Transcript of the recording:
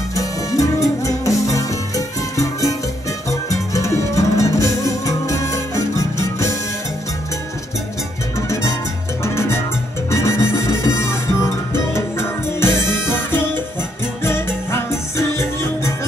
(no speech)